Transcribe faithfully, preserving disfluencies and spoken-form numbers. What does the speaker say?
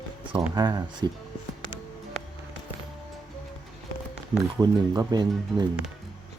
สอง ห้า สิบ หนึ่งคูณหนึ่งก็เป็นหนึ่ง